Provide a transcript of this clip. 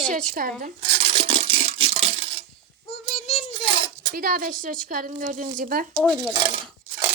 Lira çıkardım. Bu benim de. Bir daha 5 lira çıkardım gördüğünüz gibi. 10 lira.